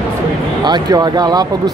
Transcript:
Aqui, ó, a Galápagos.